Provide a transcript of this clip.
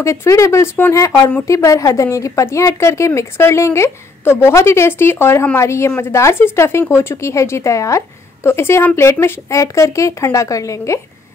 कि 3 टेबलस्पून है और मुट्ठी भर हरे धनिया की पत्तियाँ ऐड करके मिक्स कर लेंगे। तो बहुत ही टेस्टी और हमारी ये मज़ेदार सी स्टफिंग हो चुकी है जी तैयार। तो इसे हम प्लेट में ऐड करके ठंडा कर लेंगे।